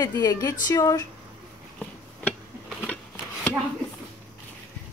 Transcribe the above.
Diye geçiyor.